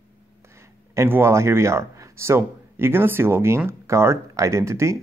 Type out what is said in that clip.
And voila, here we are. So you're gonna see login, card, identity.